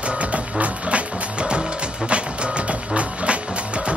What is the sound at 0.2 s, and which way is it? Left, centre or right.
Music, right.